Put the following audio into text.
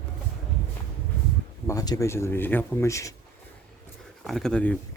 Bahçe peşi yapılmış. Arkada bir